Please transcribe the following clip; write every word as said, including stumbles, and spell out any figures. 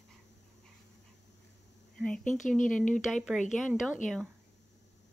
And I think you need a new diaper again, don't you?